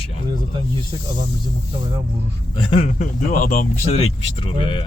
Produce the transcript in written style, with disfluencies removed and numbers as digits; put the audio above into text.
Yani. Buraya zaten girsek adam bizi muhtemelen vurur. Değil mi? Adam bir şeyler ekmiştir oraya.